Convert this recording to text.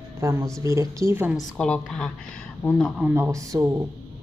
Vamos vir aqui, vamos colocar o nosso.